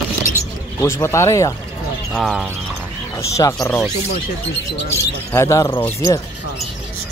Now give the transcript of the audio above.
وجبة طرية. عشاق الروز. هذا الروز ياك.